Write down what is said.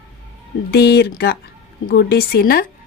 ದೀರ್ಘ ಗುಡಿಸಿನ.